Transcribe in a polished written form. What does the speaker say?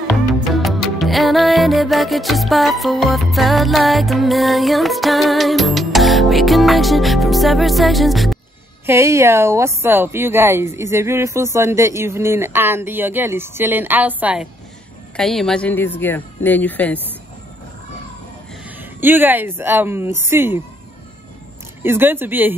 And I ended back at your spot for what felt like the millionth time. Reconnection from separate sections. Hey yo, what's up, you guys? It's a beautiful Sunday evening and your girl is chilling outside. Can you imagine this girl? New fence. You guys, see, it's going to be a